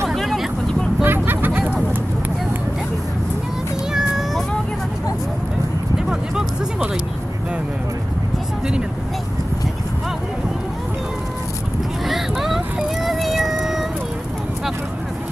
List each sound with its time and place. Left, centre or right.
0.1 s vehicle: centre
1.0 s vehicle: right
6.0 s music: centre
12.1 s music: centre